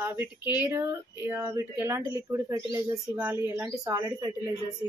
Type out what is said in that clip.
వీటి కేర్, వీటికి ఎలాంటి లిక్విడ్ ఫెర్టిలైజర్స్ ఇవ్వాలి, ఎలాంటి సాలిడ్ ఫెర్టిలైజర్స్.